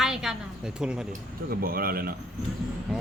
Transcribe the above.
ายกันน่ะ ได้ทุนพอดี เจ้าก็บอกเราเลยเนาะ